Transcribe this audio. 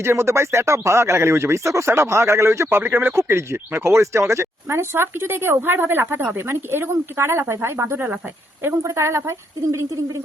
ডিজের মধ্যে ভাই সেটা ভাঙা গালাগালি হয়েছে ভাই, ইচ্ছা করে সেটা ভাঙা গালাগালি হয়েছে, পাবলিকের মিলে খুব কেড়েছে, মানে খবর এসেছে আমার কাছে। মানে সব কিছু থেকে ওভার ভাবে লাফাতে হবে, মানে কি এরকম কারা লাফায় ভাই? বাঁদররা লাফায় এরকম করে, কারা লাফায়? তিরিং বিরিং তিরিং বিরিং।